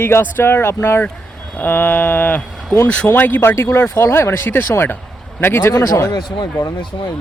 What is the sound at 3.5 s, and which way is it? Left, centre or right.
Speech, left.